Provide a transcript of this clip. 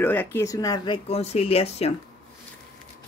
Aquí es una reconciliación.